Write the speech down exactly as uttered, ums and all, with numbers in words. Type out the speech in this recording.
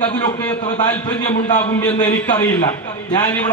അതിലൊക്കെ എത്ര താല്പര്യമുണ്ടാകും എന്ന് എനിക്കറിയില്ല. ഞാനിവിടെ.